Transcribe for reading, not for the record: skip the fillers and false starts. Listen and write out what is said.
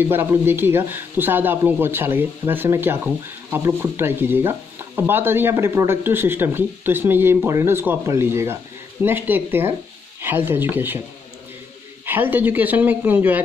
एक बार आप लोग देखिएगा तो शायद आप लोगों को अच्छा लगे। वैसे मैं क्या कहूँ, आप लोग खुद ट्राई कीजिएगा। अब बात आती है यहाँ पर रिप्रोडक्टिव सिस्टम की, तो इसमें ये इंपॉर्टेंट है, इसको आप पढ़ लीजिएगा। नेक्स्ट देखते हैं health education. Health education में जो है।